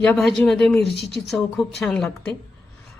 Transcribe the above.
या भाजीमध्ये मिरचीची चव खूप छान लागते.